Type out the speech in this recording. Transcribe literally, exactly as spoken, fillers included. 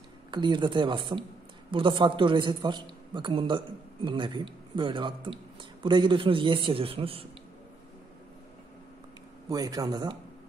Clear data'ya bastım. Burada factory reset var. Bakın, bunda bunu da yapayım. Böyle baktım. Buraya geliyorsunuz, yes yazıyorsunuz. Bu ekranda da.